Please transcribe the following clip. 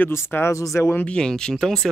Dos casos é o ambiente. Então, se